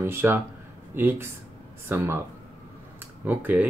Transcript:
5x סמ"ר. אוקיי.